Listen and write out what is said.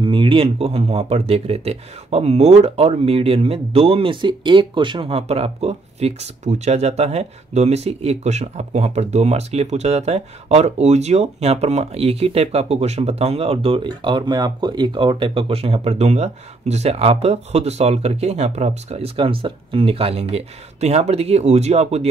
Median को हम वहाँ पर देख रहे थे। और मोड और मीडियन में दो में से एक क्वेश्चन वहाँ पर आपको फिक्स पूछा जाता है, दो में से एक क्वेश्चन आपको वहाँ पर 2 मार्क्स के लिए पूछा जाता है। और ओजियो यहाँ पर मैं एक ही टाइप का आपको क्वेश्चन बताऊंगा और मैं आपको एक और टाइप का क्वेश्चन यहाँ पर दूंगा जिसे आप खुद सॉल्व करके यहाँ पर आप इसका आंसर निकालेंगे। तो यहाँ पर देखिए ओजियो आपको दिया।